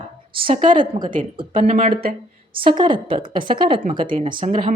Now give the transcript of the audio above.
ಸಕಾರಾತ್ಮಕತೆಯನ್ನು ಉತ್ಪನ್ನ ಮಾಡುತ್ತೆ, ಸಕಾರಾತ್ಮಕತೆಯನ್ನು ಸಂಗ್ರಹ.